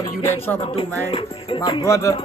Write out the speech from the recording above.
You that trouble do, man. My brother.